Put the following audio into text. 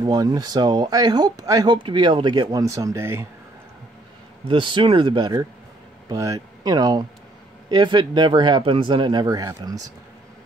One, so I hope to be able to get one someday. The sooner the better, but, you know, if it never happens, then it never happens.